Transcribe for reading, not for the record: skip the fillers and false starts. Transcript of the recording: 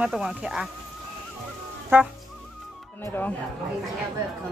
Ma tong ang khe a. Tho. Nai rao.